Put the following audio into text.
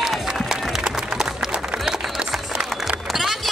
Premia